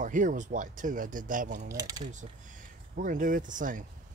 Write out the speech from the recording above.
Here was white too. I did that one on that too. So we're going to do it the same.